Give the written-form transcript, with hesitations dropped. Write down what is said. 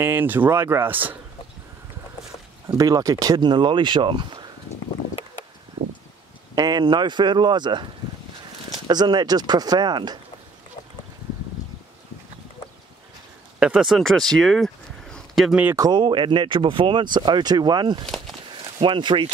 And ryegrass. It'd be like a kid in a lolly shop. And no fertilizer. Isn't that just profound? If this interests you, give me a call at Natural Performance, 021 132.